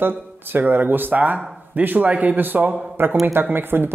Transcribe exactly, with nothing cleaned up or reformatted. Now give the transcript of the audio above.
Se a galera gostar, deixa o like aí, pessoal, pra comentar como é que foi do